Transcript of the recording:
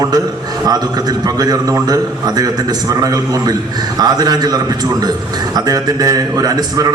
ആ ദുഃഖത്തിൽ പങ്കുചേർന്നുകൊണ്ട് അദ്ദേഹത്തിന്റെ സ്മരണകൾക്ക് മുമ്പിൽ ആദരാഞ്ജലി അർപ്പിച്ചുകൊണ്ട് അദ്ദേഹത്തിന്റെ ഒരു അനുസ്മരണ.